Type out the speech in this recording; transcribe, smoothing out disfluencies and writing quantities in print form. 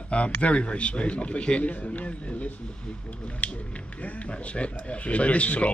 Very, very smooth bit of kit. That's it. So this has got